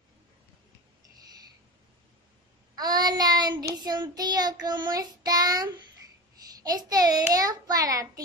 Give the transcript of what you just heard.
Hola, bendición tío, ¿cómo están? Este video es para ti.